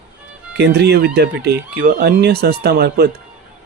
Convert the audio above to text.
केंद्रीय विद्यापीठे किंवा अन्य संस्थांमार्फत.